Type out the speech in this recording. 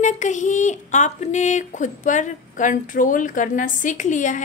ना कहीं आपने खुद पर कंट्रोल करना सीख लिया है।